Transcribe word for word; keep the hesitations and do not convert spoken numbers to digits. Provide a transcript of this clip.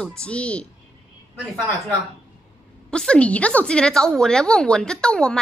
手机。那你放哪去了？不是你的手机，你来找我，你来问我，你在逗我吗？